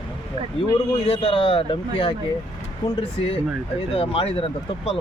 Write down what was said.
ಇವ್ರಿಗೂ ಇದೇ ಥರ ಧಮ್ಕಿ ಹಾಕಿ ಕುಂಡ್ರಿಸಿ ಇದು ಮಾಡಿದಾರಂತ ತಪ್ಪಲ್ಲ.